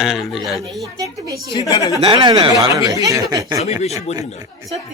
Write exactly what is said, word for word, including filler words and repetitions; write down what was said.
হ্যাঁ, ঠিক আছে। এটা একটু বেশি হয়ে গেল। না না না, ভালো লাগে। আমি বেশি বলি না। সত্যি।